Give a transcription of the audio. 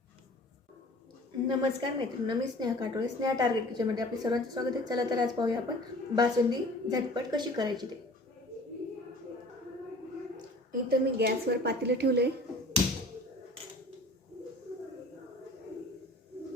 नमस्कार मैत्रिणी, मी स्नेहा काटोळे, स्नेहा टार्गेट किचनमध्ये आपले सर्वांचं स्वागत आहे. चला तर आज पाहूया आपण बासुंदी झटपट कशी करायची ते. इथं मी गॅसवर पातेलं ठेवलं आहे.